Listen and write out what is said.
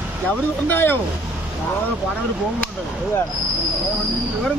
അവര് ഉണ്ടായോ? പാടവര് പോകുന്നുണ്ട്.